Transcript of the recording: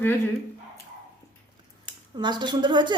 খেয়েছি। মাছটা সুন্দর হয়েছে।